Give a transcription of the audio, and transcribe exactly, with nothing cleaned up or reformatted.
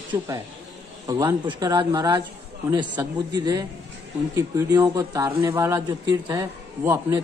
चुप है। भगवान पुष्करराज महाराज उन्हें सद्बुद्धि दे, उनकी पीढ़ियों को तारने वाला जो तीर्थ है वो अपने।